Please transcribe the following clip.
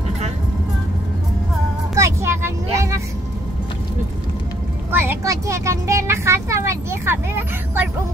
นะคะ กดแชร์กันด้วยนะคะ กดและกดแชร์กันด้วยนะคะ สวัสดีค่ะบ๊ายบายกดปุ่ม